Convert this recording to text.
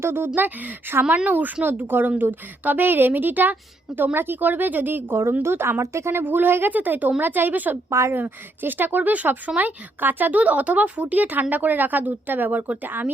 দুধ নয়, সামান্য উষ্ণ গরম দুধ। তবে এই রেমেডিটা তোমরা কি করবে, যদি গরম দুধ, আমার তো এখানে ভুল হয়ে গেছে, তাই তোমরা চাইবে চেষ্টা করবে সবসময় কাঁচা দুধ অথবা ফুটিয়ে ঠান্ডা করে রাখা দুধটা ব্যবহার করতে। আমি।